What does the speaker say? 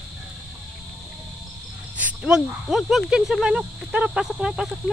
Shh, wag, wag, wag dyan sa manok. Tara, pasok na, pasok na.